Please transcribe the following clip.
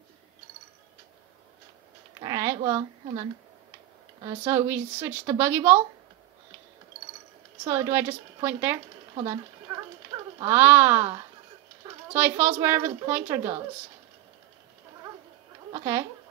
Alright, well, hold on. So we switched to Buggyball? So do I just point there? Hold on. Ah. So he falls wherever the pointer goes. Okay.